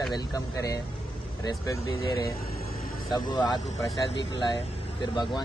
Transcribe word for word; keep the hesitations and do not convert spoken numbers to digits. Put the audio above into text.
Welcome करे, respect भी दे रहे, सब आको प्रसाद भी खिलाए। फिर भगवान।